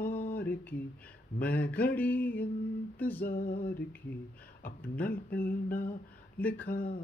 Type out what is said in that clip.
की, मैं घड़ी इंतजार की, अपना मिलना लिखा।